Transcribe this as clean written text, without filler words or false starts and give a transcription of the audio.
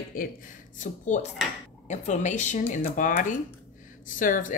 It supports inflammation in the body, serves